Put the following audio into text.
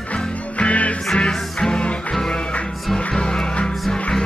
Es ist so gut, so gut, so gut.